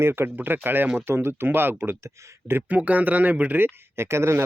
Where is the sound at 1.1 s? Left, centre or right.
Right.